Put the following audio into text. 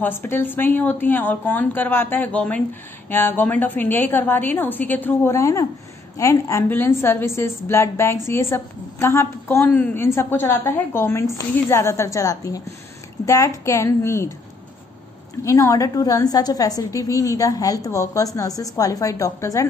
Hospitals में ही होती हैं। और कौन करवाता है? गवर्नमेंट ऑफ इंडिया ही करवा रही है ना, उसी के थ्रू हो रहा है ना। And ambulance services, blood banks, ये सब कहाँ, कौन इन सबको चलाता है? गवर्नमेंट ही ज़्यादातर चलाती हैं। That can need. In order to run such a facility, we need a health workers, nurses, qualified doctors and